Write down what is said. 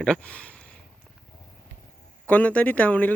കേട്ടോ. കൊന്നത്തടി ടൗണിൽ